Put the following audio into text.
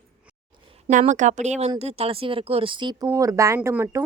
நமக்கு அப்படியே வந்து தலை சீவறக்கு ஒரு சீப்பும் ஒரு பேண்டும் மட்டும்.